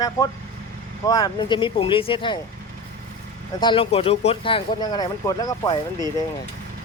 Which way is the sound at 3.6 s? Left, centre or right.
Centre.